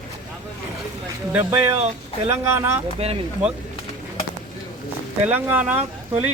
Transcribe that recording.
70 Telangana తొలి.